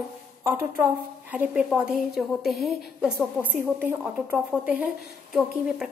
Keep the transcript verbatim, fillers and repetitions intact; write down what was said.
Autotroph हरे पेड़ पौधे जो होते हैं वह स्वपोषी होते हैं, ऑटोट्रॉफ होते हैं, क्योंकि वे।